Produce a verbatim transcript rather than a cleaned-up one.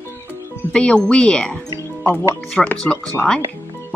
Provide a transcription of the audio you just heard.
Be aware of what thrips looks like.